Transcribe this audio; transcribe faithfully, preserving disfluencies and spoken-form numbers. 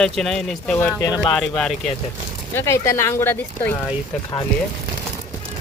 नाही, नुसते वरती आहे ना बारीक बारीक येतात. हे काय इथं नांगुडा दिसतोय. हा, इथं खाली आहे.